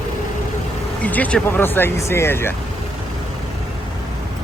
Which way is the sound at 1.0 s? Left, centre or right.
Centre.